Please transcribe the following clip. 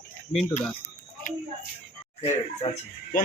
মিন্টু দাস। চাচি।